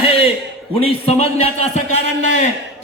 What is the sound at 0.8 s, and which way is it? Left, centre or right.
A man's voice, left.